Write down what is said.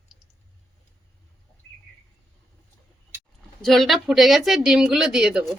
ঝোলটা ফুটে গেছে, ডিমগুলো দিয়ে দেবো।